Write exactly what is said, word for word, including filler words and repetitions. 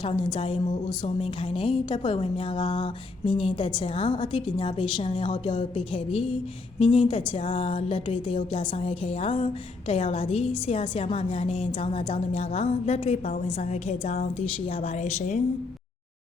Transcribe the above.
ထောက်ညွှန်ကြားရေးမှူးဦးစိုးမင်းခိုင်နဲ့တပ်ဖွဲ့ဝင်များကမီးငြှိမ်းသတ်ခြင်းအားအသိပညာပေးရှင်းလင်းဟောပြောပေးခဲ့ပြီးမီးငြှိမ်းသတ်ခြင်းအားလက်တွေ့သရုပ်ပြဆောင်ရွက်ခဲ့ရာတက်ရောက်လာသည့်ဆရာဆရာမများနဲ့ကျောင်းသားကျောင်းသူများကလက်တွေ့ပါဝင်ဆောင်ရွက်ခဲ့ကြောင်းသိရှိရပါတယ်ရှင်။